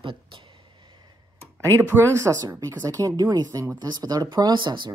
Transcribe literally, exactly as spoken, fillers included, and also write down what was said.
But I need a processor because I can't do anything with this without a processor.